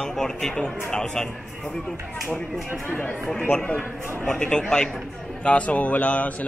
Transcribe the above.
42,000. 42, 42, 50 lang. 42, 42.5. Kaso wala sila.